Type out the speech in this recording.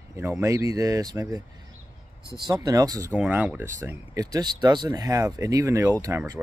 You know, maybe this, maybe so something else is going on with this thing. If this doesn't have, and even the old timers were